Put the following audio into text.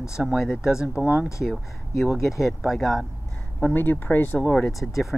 In some way that doesn't belong to you, you will get hit by God. When we do praise the Lord, it's a different